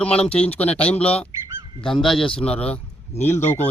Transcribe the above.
నిర్మాణం చేయించుకునే టైంలో దందా చేస్తున్నారు, నీళ్ళు.